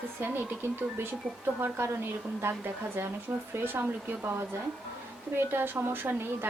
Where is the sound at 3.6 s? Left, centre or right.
Right.